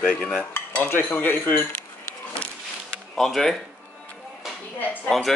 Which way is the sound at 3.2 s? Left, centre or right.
Centre.